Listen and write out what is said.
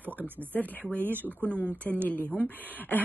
قيمة بزاف د الحوايج ونكونوا ممتنين ليهم.